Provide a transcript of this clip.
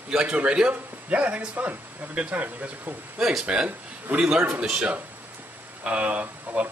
You like doing radio? Yeah, I think it's fun. Have a good time. You guys are cool. Thanks, man. What do you learn from this show? A lot of